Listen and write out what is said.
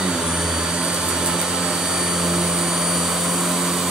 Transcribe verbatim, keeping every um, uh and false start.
(no speech)